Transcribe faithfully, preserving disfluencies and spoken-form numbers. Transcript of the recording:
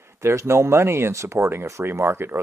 There's no money in supporting a free market or